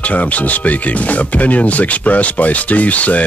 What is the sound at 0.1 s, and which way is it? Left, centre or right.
Speech, left.